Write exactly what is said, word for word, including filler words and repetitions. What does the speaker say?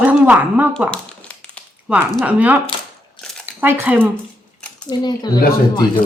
ไปทางหวานมากกว่า หวานแบบเนี้ยไส้เค็ม ไม่แน่ใจเลย L'ho ว่าหวาน sentito.